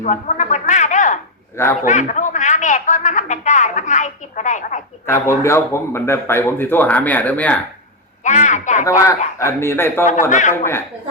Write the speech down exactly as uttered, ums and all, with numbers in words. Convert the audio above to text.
สวดมนต์นะเพิ่นมาเด้อ ครับผม มาก็โทรมาหาแม่ก่อนมาทำแต่กามาถ่ายคลิปก็ได้มาถ่ายคลิป ครับผมเดี๋ยวผมมันได้ไปผมสิโทรหาแม่เด้อแม่ จ้าจ้า แต่ว่าอันนี้ได้ต้องงวดแล้วไปแม่